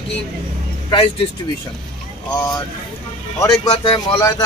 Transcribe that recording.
की price distribution. और एक बात है, मलयदा।